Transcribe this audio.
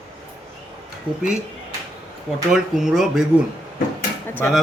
Copy, পটল, কুমড়ো, বেগুন, আচ্ছা।